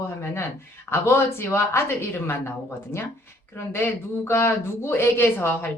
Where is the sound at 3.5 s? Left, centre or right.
Left.